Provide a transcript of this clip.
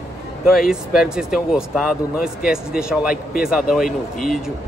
Então é isso, espero que vocês tenham gostado. Não esquece de deixar o like pesadão aí no vídeo.